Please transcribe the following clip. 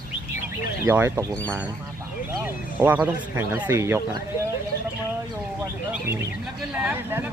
ย้อยตกลงมานะ เพราะว่าเขาต้องแข่งกัน4 ยกนะ